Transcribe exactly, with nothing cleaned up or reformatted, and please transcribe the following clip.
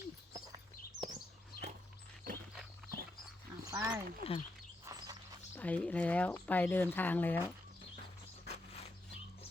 อ่ะไป ไปแล้วไปเดินทางแล้ว